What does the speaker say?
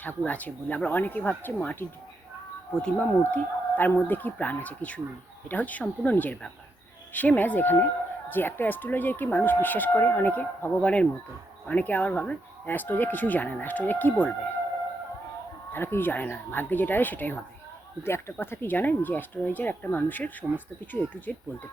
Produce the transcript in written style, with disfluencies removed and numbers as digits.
ঠাকুর আছে বলে। আবার অনেকে ভাবছে মাটির প্রতিমা মূর্তি, তার মধ্যে কি প্রাণ আছে? কিছুই নেই। এটা হচ্ছে সম্পূর্ণ নিজের ব্যাপার। সেম অ্যাজ এখানে যে একটা অ্যাস্ট্রোলজারকে মানুষ বিশ্বাস করে অনেকে ভগবানের মতো, অনেকে আবার ভাবে অ্যাস্ট্রোলজার কিছুই জানে না, অ্যাস্ট্রোলজার কী বলবে, তারা কিছু জানে না, ভাগ্যে যেটা আছে সেটাই হবে। কিন্তু একটা কথা কি জানেন যে অ্যাস্ট্রোলজার একটা মানুষের সমস্ত কিছু A to Z বলতে পারে।